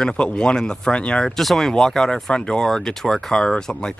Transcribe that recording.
We're gonna put one in the front yard, just so when we walk out our front door or get to our car or something like